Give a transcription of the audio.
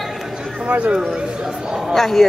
Omar's a really good wrestler. Yeah, he